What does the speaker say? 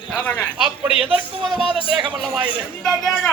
ஆமாங்க. அப்படி எதற்கு உதவாத தேகம் அல்லவா இது? இந்த தேகம்.